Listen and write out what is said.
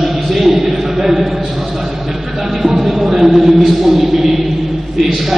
I disegni delle tabelle come sono stati interpretati potremo renderli disponibili e.